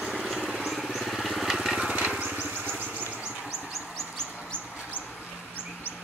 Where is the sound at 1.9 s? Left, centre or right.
Right.